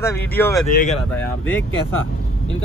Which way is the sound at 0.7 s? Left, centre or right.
Left.